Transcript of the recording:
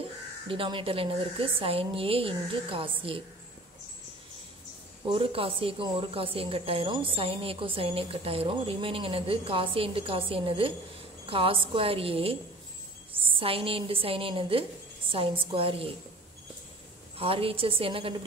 டினாமினேட்டரில் என்னது இருக்குது? Sin A into cos A. ஒரு காஸ் ஏக்கும் ஒரு காஸ் ஏ கட்டாயிரும், சைன் ஏக்கும் சைன் ஏ கட்டாயிரும். ரிமைனிங் என்னது? Cos A into cos A என்னது? Cos square A. Sin A into sin A என்னது? Sin square A. RHS என்ன கண்டுபிடி?